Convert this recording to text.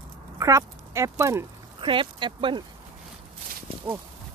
Crab apple, crab apple โอ้